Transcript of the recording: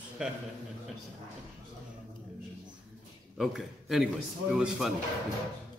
Okay, anyway, it was funny.